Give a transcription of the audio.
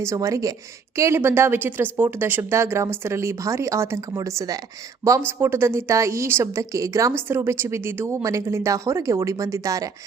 ಸುಮಾರಿಗೆ ಕೇಳಿಬಂದ ವಿಚಿತ್ರ ಸ್ಫೋಟದ ಶಬ್ದ ಗ್ರಾಮಸ್ಥರಲ್ಲಿ ಭಾರೀ ಆತಂಕ ಮೂಡಿಸಿದೆ. ಬಾಂಬ್ ಸ್ಫೋಟದಂತಿದ್ದ ಈ ಶಬ್ದಕ್ಕೆ ಗ್ರಾಮಸ್ಥರು ಬೆಚ್ಚಿಬಿದ್ದಿದ್ದು ಮನೆಗಳಿಂದ ಹೊರಗೆ ಓಡಿ ಬಂದಿದ್ದಾರೆ.